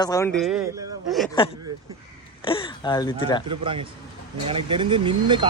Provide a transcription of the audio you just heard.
Sound. ஆள் நிறுத்திட்டேன். திருப்புறாங்க. எனக்கு தெரிஞ்சு நின்று.